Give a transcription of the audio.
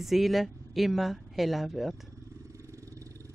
Seele immer heller wird.